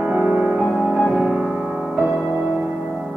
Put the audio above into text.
(no speech)